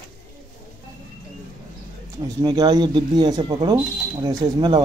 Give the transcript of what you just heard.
इसमें क्या है, ये डिब्बी ऐसे पकड़ो और ऐसे इसमें लगा।